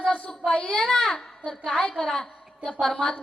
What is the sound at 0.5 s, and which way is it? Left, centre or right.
A child's voice, left.